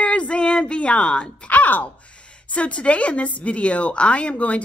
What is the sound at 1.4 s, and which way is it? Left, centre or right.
A woman's voice, left.